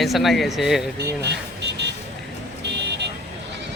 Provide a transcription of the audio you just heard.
Sana ke se di na.